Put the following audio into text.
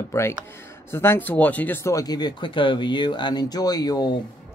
Break. So thanks for watching. Just thought I'd give you a quick overview and enjoy your